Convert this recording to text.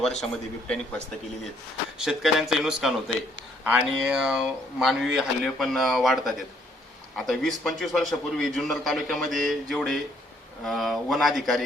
वर्षामध्ये बिबट्यांनी फस्त केलेली आहेत. शेतकऱ्यांचंही नुकसान होतंय आणि मानवी हल्ले पण वाढतात आहेत. आता 20-25 वर्षापूर्वी जुन्नर तालुक्यामध्ये जेवढे वन अधिकारी.